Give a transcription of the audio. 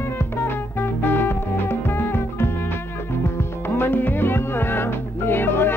Man yéemu naa, yéemu.